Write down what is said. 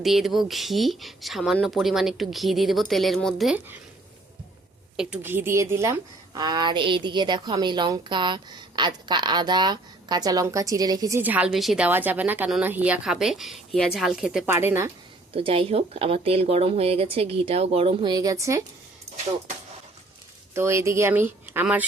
দিয়ে দেবো ঘি, সামান্য পরিমাণ একটু ঘি দিয়ে দেবো তেলের মধ্যে, একটু ঘি দিয়ে দিলাম। আর এইদিকে দেখো আমি লঙ্কা, আদা, কাঁচা লঙ্কা চিড়ে রেখেছি। ঝাল বেশি দেওয়া যাবে না, কেননা হিয়া খাবে, হিয়া ঝাল খেতে পারে না। তো যাই হোক, আমার তেল গরম হয়ে গেছে, ঘিটাও গরম হয়ে গেছে। তো এদিকে আমি আমার